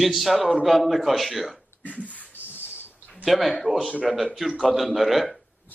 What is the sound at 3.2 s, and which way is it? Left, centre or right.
Speech, centre.